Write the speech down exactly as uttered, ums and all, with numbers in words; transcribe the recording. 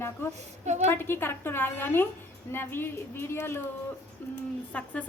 నాకు ఇప్పటికీ కరెక్ట్ రాదు, కానీ నా వీ వీడియోలు సక్సెస్.